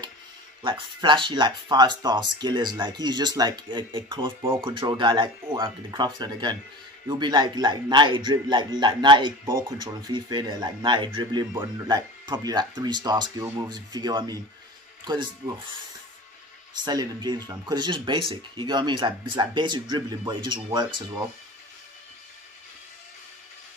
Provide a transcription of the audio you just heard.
Like flashy, like 5-star skillers. Like he's just like a close ball control guy. Like, oh, I'm gonna craft that again. He'll be like 90 drib, like 90 ball control in FIFA, innit? Like 90 dribbling, but like probably like 3-star skill moves, if you get what I mean. Because it's selling them dreams, man. Because it's just basic. You get what I mean? It's like basic dribbling, but it just works as well.